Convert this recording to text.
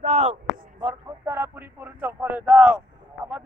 দাও, বরকত দ্বারা পরিপূর্ণ করে দাও। আমাদের।